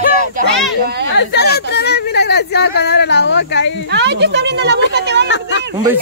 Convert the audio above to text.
Ay, otra vez, mira, graciosa cuando abre la boca ahí. Ay, te está abriendo la boca, te va a morder.